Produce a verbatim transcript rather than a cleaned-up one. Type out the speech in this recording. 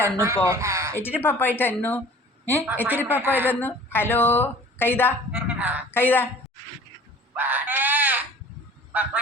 തന്നു പോ? എത്തിരി പപ്പായി തന്നു? ഏ, എത്തിരി പപ്പായി തന്നു? ഹലോ, കൈതാ കൈതാ.